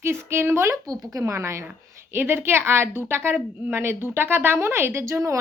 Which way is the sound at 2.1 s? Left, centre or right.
Right.